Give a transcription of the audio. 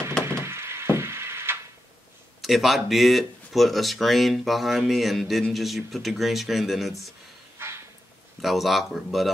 If I did put a screen behind me and didn't just put the green screen, then that was awkward. But